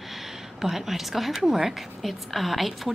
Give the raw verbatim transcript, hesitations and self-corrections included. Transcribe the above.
But I just got home from work. It's uh, eight forty.